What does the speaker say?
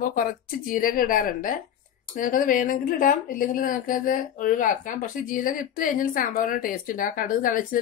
കുറച്ച് ജീരകം ഇടാറുണ്ട്. നിങ്ങൾക്കത് വേണമെങ്കിൽ ഇടാം, ഇല്ലെങ്കിൽ നിങ്ങൾക്കത് ഒഴിവാക്കാം. പക്ഷെ ജീരകം ഇട്ട് കഴിഞ്ഞാൽ സാമ്പാറിന് ടേസ്റ്റ് ഉണ്ട്. ആ കടുക് തളിച്ച്.